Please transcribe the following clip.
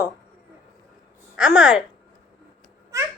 আমার।